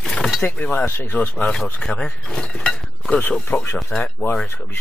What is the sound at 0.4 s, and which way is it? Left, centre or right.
Speech, left.